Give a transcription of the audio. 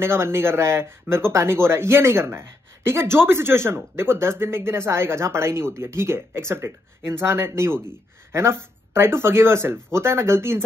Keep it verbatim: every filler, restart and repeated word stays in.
का मन नहीं कर रहा है, मेरे को पैनिक हो रहा है, ये नहीं करना है, ठीक है। जो भी सिचुएशन हो, देखो दस दिन में एक दिन ऐसा आएगा जहां पढ़ाई नहीं होती है, ठीक है, एक्सेप्टेड, इंसान है, नहीं होगी, है ना। Try to forgive yourself, होता है ना गलती इंसान।